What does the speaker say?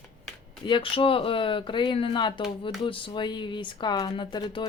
Якщо країни НАТО введуть свої війська на територію